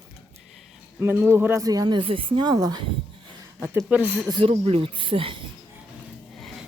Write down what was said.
Минулого разу я не засняла, а тепер зроблю це.